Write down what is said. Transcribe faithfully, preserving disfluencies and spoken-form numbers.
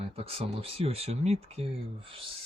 Так само всі ось мітки.